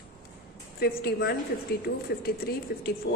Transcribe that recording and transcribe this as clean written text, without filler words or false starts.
51, 52, 53, 54.